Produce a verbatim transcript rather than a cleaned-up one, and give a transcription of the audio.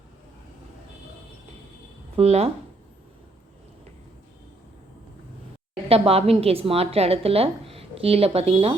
ஃபுல்லாக கரெக்டாக bobbin case மாற்ற இடத்துல கீழே பார்த்திங்கன்னா.